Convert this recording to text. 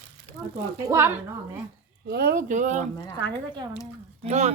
เอาตัวใกล้ๆน้องไหม เออเจอ ไหมล่ะ จานนี้จะแกมาแน่